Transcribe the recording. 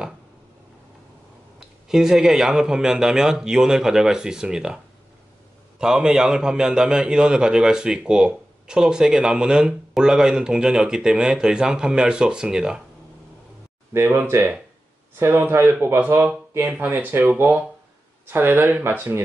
흰색의 양을 판매한다면 2원을 가져갈 수 있습니다. 다음에 양을 판매한다면 1원을 가져갈 수 있고 초록색의 나무는 올라가 있는 동전이 없기 때문에 더 이상 판매할 수 없습니다. 네 번째, 새로운 타일을 뽑아서 게임판에 채우고 차례를 마칩니다.